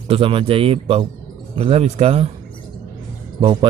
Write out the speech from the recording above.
तो समझ जाइए मतलब इसका बहुपद।